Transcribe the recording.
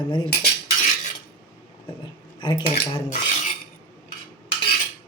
மாதிரி இருக்கும். அரைக்கிற பாருங்கள்.